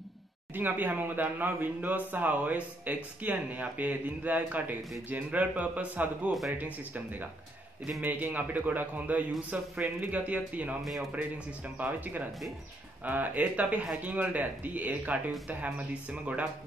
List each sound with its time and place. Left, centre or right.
0.6 s speech: right
10.8 s speech: centre
11.1 s speech: right